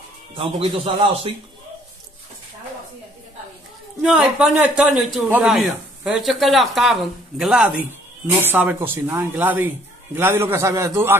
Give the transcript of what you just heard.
Está un poquito salado, sí. No, el panetone chulay. Mira. Pero eso que lo acaban. Gladys no sabe cocinar. Gladys lo que sabe es tú.